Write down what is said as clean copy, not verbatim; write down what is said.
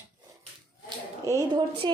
এই ধরছি।